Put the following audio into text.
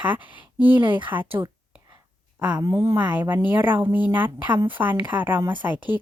นี่เลยค่ะจุด มุ่งหมายวันนี้เรามีนัดทำฟันค่ะ เรามาใส่ที่